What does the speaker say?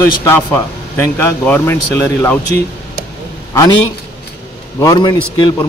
Staff आहा तांकां government salary लावची आनी गव्हर्मेंट स्केल.